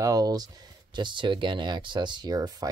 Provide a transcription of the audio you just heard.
L's just to again access your